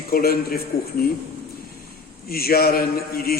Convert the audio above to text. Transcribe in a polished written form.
Kolendry w kuchni, i ziaren, i liści.